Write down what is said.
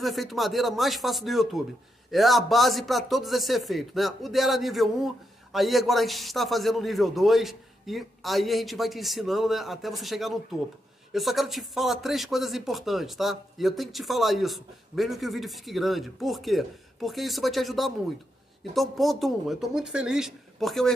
O efeito madeira mais fácil do YouTube. É a base para todos esses efeitos, né? O dela é nível 1, aí agora a gente está fazendo o nível 2 e aí a gente vai te ensinando, né, até você chegar no topo. Eu só quero te falar três coisas importantes, tá? E eu tenho que te falar isso, mesmo que o vídeo fique grande. Por quê? Porque isso vai te ajudar muito. Então, ponto 1, eu estou muito feliz porque o